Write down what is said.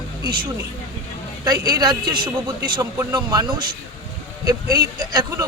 Issue নেই। তাই এই রাজ্যের শুভবুদ্ধি সম্পন্ন মানুষ এই এখনও।